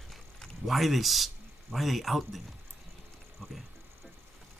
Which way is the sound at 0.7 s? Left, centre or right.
Centre.